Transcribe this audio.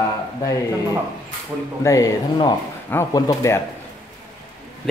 ได้ ข้างนอกฝนตก ได้ทั้งนอก เอ้า ฝนตกแดด